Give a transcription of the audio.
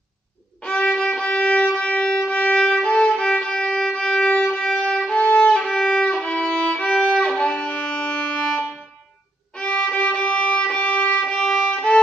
(no speech)